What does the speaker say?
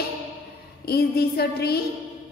Is this a tree?